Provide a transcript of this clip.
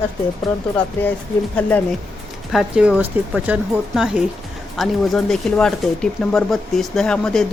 असते, परंतु रात्री आईस्क्रीम खाल्ल्याने फॅटचे व्यवस्थित पचन होत नाही आणि वजन देखील वाढते. Tip number 32, दह्यामध्ये.